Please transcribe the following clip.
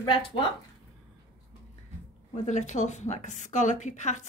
Red one with a little, like a scallopy pattern.